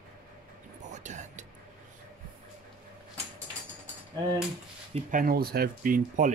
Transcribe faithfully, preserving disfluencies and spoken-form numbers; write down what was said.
Important. And the panels have been polished.